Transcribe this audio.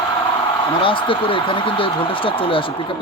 আমার আস্তে করে এখানে কিন্তু এই ভোল্টেজটা চলে আসে, পিক।